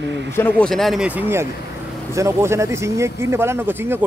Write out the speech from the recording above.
මේ වෘෂණ කෝෂ නෑනේ මේ සිංහයාගේ. වෘෂණ කෝෂ නැති සිංහයෙක් ඉන්නේ බලන්නකෝ සිංහ.